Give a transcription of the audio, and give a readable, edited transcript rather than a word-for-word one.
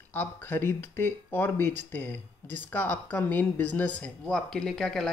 आप खरीदते और बेचते हैं, जिसका आपका मेन बिजनेस है, वो आपके लिए क्या कहलाएगा?